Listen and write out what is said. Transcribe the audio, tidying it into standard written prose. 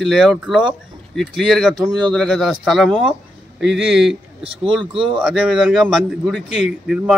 లేఅవుట్లో ఇది క్లియర్గా 900 గజాల స్థలము. ఇది స్కూల్కు అదేవిధంగా గుడికి నిర్మాణం.